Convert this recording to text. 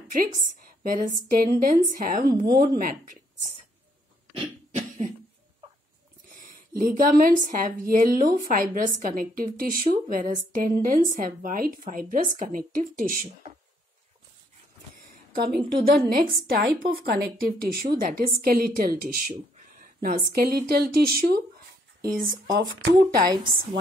Matrix, whereas tendons have more matrix. Ligaments have yellow fibrous connective tissue, whereas tendons have white fibrous connective tissue. Coming to the next type of connective tissue, that is skeletal tissue. Now, skeletal tissue is of two types.